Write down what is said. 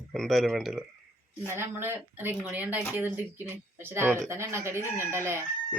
എന്തായാലും വേണ്ടില്ല. ഇന്നലെ നമ്മള് റിങ്ങുണി ഉണ്ടാക്കിയതുണ്ട് ഇരിക്കണ്. പക്ഷെ രാവിലെ തന്നെ എണ്ണക്കടി തിന്നണ്ടല്ലേ?